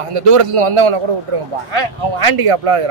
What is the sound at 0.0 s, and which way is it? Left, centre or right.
A man's voice, right.